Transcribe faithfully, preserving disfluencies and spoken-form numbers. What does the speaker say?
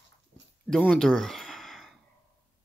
Going through.